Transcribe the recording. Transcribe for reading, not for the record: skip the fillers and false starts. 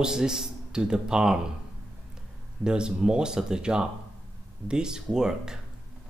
Closest to the palm does most of the job. This work.